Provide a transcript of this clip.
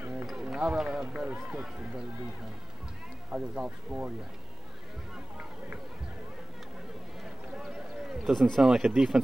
And I'd rather have better sticks than better defense. I just outscore you. Doesn't sound like a defense.